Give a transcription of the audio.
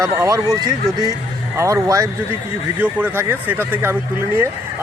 আবার বলছি, যদি আমার ওয়াইফ যদি কিছু ভিডিও করে থাকে সেটা থেকে আমি তুলে নিয়ে।